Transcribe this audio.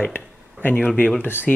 And you'll be able to see.